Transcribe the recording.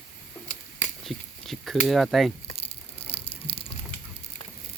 Tsis khwv li Teeb.